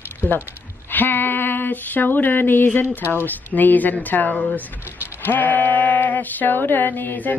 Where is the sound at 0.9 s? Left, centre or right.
Left.